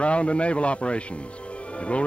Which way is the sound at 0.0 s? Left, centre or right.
Left.